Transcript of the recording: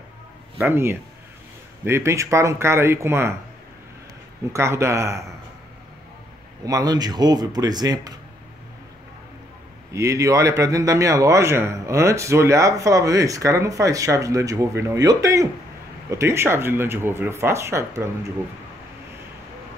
Da minha. De repente para um cara aí com um carro da uma Land Rover, por exemplo. E ele olha pra dentro da minha loja, antes olhava e falava: esse cara não faz chave de Land Rover não. E eu tenho. Eu tenho chave de Land Rover, eu faço chave pra Land Rover.